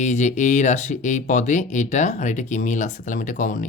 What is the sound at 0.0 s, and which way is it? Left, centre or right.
Speech, left.